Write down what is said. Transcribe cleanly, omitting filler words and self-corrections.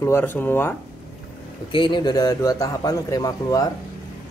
Keluar semua. Oke, ini udah ada dua tahapan krema keluar.